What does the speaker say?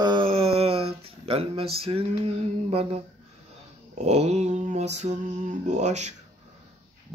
Gelmesin bana, olmasın bu aşk.